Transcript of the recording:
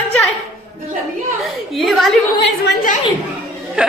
जाए, ये वाली वो भैंस बन जाए।